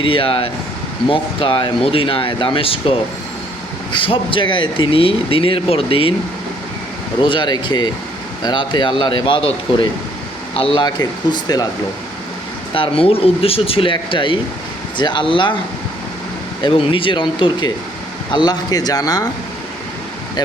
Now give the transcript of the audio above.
সিরিয়ায়, মক্কায়, মদিনায়, দামেস্ক, সব জায়গায় তিনি দিনের পর দিন রোজা রেখে রাতে আল্লাহর ইবাদত করে আল্লাহকে খুঁজতে লাগলো। তার মূল উদ্দেশ্য ছিল একটাই, যে আল্লাহ এবং নিজের অন্তরকে আল্লাহকে জানা।